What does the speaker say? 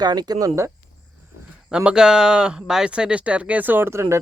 കാണിക്കുന്നുണ്ട്. നമുക്ക് back side stair case കൊടുത്തിട്ടുണ്ട്.